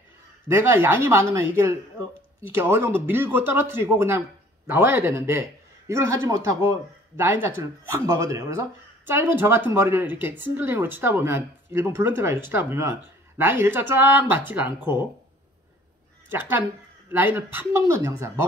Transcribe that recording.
내가 양이 많으면 이게 이렇게 어느 정도 밀고 떨어뜨리고 그냥 나와야 되는데 이걸 하지 못하고 라인 자체를 확 먹어들여요. 그래서 짧은 저 같은 머리를 이렇게 싱글링으로 치다 보면, 일본 블런트 가위로 치다 보면 라인이 일자 쫙 맞지가 않고 약간 라인을 팥먹는 형상.